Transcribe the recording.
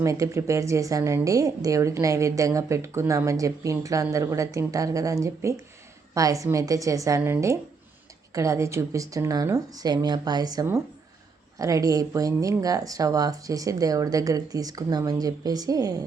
అయితే ప్రిపేర్ చేశానండి. దేవుడికి నైవేద్యంగా పెట్టుకుందామని చెప్పి, ఇంట్లో అందరు కూడా తింటారు కదా అని చెప్పి పాయసం అయితే చేశానండి. ఇక్కడ అదే చూపిస్తున్నాను. సేమియా పాయసము రెడీ అయిపోయింది. ఇంకా స్టవ్ ఆఫ్ చేసి దేవుడి దగ్గరికి తీసుకుందామని చెప్పేసి.